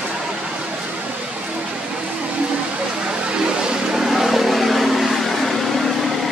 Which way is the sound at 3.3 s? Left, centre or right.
Right.